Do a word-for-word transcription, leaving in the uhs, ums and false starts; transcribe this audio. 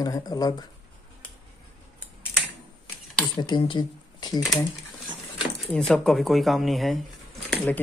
है अलग। इसमें तीन चीज ठीक है, इन सब का भी कोई काम नहीं है, लेकिन।